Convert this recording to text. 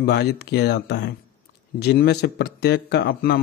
विभाजित किया जाता है, जिनमें से प्रत्येक का अपना।